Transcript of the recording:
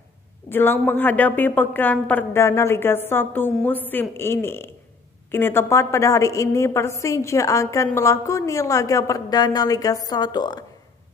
Jelang menghadapi pekan perdana Liga 1 musim ini, kini tepat pada hari ini Persija akan melakoni laga perdana Liga 1.